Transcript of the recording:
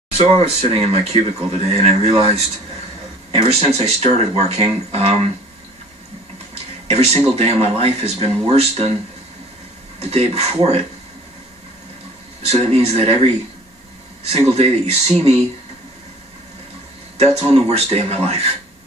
So I was sitting in my cubicle today and I realized ever since I started working, every single day of my life has been worse than the day before it. So that means that every single day that you see me, that's on the worst day of my life.